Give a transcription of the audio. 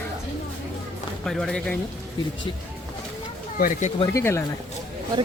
പരിപാടിയൊക്കെ കഴിഞ്ഞ് തിരിച്ച് പൊരക്കേക്കല്ലേ?